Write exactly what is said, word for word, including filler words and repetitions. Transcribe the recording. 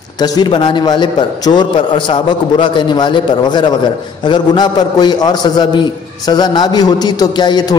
तस्वीर बनाने वाले पर, चोर पर और सहाबा को बुरा कहने वाले पर वगैरह वगैरह। अगर गुनाह पर कोई और सज़ा भी सज़ा ना भी होती तो क्या ये थोड़ी।